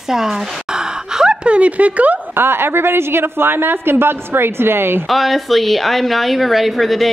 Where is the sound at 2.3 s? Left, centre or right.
Right.